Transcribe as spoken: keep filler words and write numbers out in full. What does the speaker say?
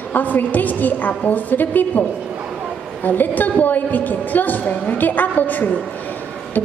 Offering tasty apples to the people. A little boy became close friend with the apple tree. The